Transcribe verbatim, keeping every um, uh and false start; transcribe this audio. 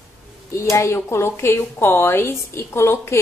E aí eu coloquei o cós e coloquei.